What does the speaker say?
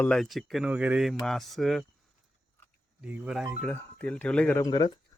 Chicken वगैरे, मास ढीगभर आहे. इकडं तेल ठेवलंय गरम करत.